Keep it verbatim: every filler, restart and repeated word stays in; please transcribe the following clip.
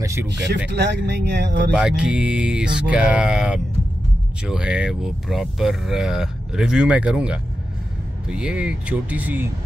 शुरू कर दें। शिफ्ट लैग नहीं है। तो और बाकी इसका जो है वो प्रॉपर रिव्यू मैं करूँगा। तो ये एक छोटी सी।